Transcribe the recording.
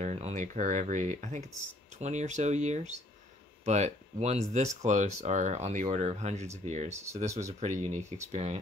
Only occur every, I think it's 20 or so years, but ones this close are on the order of hundreds of years, so this was a pretty unique experience.